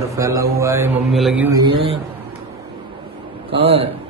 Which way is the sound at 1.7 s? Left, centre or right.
Centre.